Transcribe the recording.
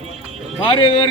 కార్యదర్శి.